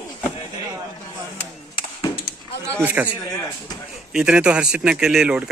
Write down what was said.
नमस्कार जी। इतने तो हर्षित ने अकेले लोड।